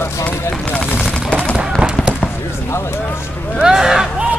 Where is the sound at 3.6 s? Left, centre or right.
Centre.